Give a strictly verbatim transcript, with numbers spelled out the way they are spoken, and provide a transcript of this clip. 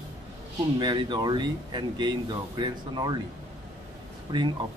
Who married early and gained a grandson early. Spring of.